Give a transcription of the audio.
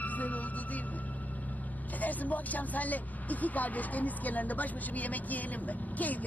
Güzel oldu değil mi? Ne dersin bu akşam senle iki kardeş deniz kenarında baş başa bir yemek yiyelim mi? Keyif.